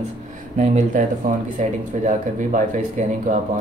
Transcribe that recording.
नहीं मिलता है तो फ़ोन की सेटिंग्स पे जाकर भी वाईफाई स्कैनिंग को आप ऑन।